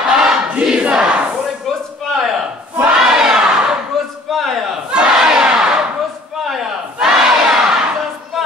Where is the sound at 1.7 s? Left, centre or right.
Centre.